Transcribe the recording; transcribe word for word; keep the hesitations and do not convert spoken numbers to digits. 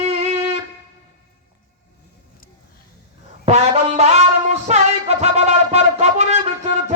পয়গম্বর মুসা এই কথা বলার পর কবরের ভিতর।